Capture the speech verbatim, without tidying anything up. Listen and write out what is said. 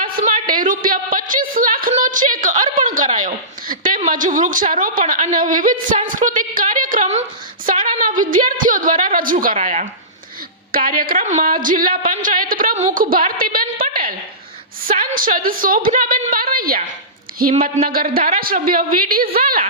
માટે રૂપિયા પચીસ લાખનો ચેક અર્પણ કરાયો. તેમજ વૃક્ષારોપણ અને વિવિધ સાંસ્કૃતિક કાર્યક્રમ શાળાના વિદ્યાર્થીઓ દ્વારા રજૂ કરાયા. કાર્યક્રમમાં જિલ્લા પંચાયત પ્રમુખ ભારતીબેન પટેલ, સાંસદ શોભનાબેન બારૈયા, હિંમતનગર ધારાસભ્ય વીડી ઝાલા.